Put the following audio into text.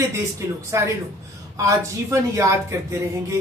देश के लोग, सारे लोग आजीवन याद करते रहेंगे।